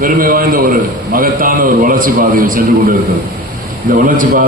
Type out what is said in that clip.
பெருமை வாய்ந்த ஒரு மகத்தான ஒரு வளர்ச்சி பாதையில் சென்று கொண்டிருக்கிறது. இந்த வளர்ச்சி பாதை.